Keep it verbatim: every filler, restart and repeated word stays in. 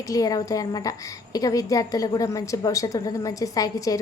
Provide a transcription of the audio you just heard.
Clear అవుతాయి అన్నమాట. ఇక విద్యార్థులకు కూడా మంచి భవిష్యత్తు ఉంటుంది, మంచి స్థాయికి చేరు.